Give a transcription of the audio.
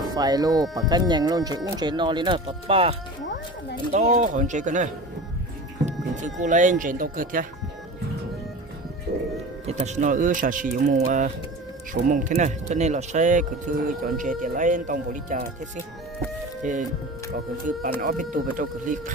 Phải lô bà cái nhành luôn chế uống chế no đi nữa bà ba đó hồn chế cái này mình chỉ cô lấy chế đâu cơ thế thì ta nó ư sao sử dụng một số mông thế này cho nên là sẽ cứ thứ chọn chế để lấy tông bộ lý cha thế chứ thì có cứ thứ bán ở bên tu bên trong cứ li.